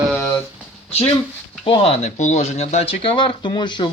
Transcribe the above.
Чим погане положення датчика вверх, тому що